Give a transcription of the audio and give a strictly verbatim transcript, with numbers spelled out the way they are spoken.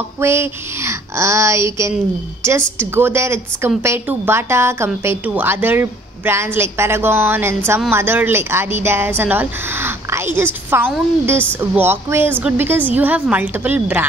Walkway. Uh, you can just go there. It's compared to Bata, compared to other brands like Paragon and some other like Adidas and all. I just found this Walkway is good because you have multiple brands.